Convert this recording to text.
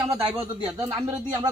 আমরা দায়বদ্ধ দিয়া দেন, আমরা দিয়ে আমরা।